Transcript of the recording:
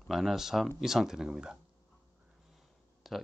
마이너스 3 이상 되는 겁니다. 자,